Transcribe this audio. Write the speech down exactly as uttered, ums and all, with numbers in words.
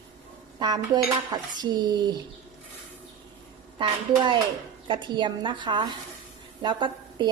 ตามด้วยรากผักชี ตามด้วยกระเทียมนะคะ แล้วก็เตรียม